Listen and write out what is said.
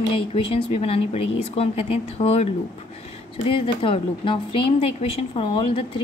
या इक्वेशंस भी बनानी पड़ेगी। इसको हम कहते हैं third loop. So this is the third loop. Now frame the equation for all the three.